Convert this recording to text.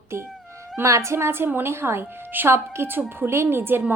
মাঝে মাঝে মনে হয় সব কিছু ভুলে নিজের।